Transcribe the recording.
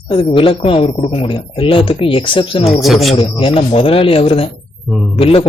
அதுக்கு விலக்கும் அவர் கொடுக்க முடியும். எல்லாத்துக்கும் எக்ஸெப்ஷன் அவர் கொடுக்க முடியும். ஏன்னா முதலாளி அவர் தான். பில்லை.